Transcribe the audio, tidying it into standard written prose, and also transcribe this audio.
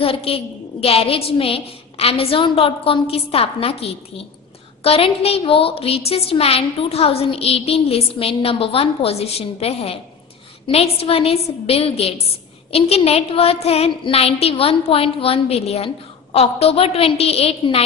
घर के गैरेज में Amazon.com की स्थापना की थी। करंटली वो richest man 2018 list में नंबर 1 पोजीशन पे है। Next one is Bill Gates. इनकी नेटवर्थ है 91.1 बिलियन। अक्टूबर 28,